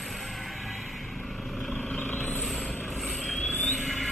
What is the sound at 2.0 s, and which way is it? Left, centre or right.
Vehicle, left.